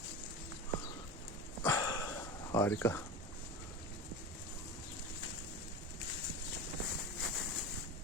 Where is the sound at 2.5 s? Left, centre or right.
Centre.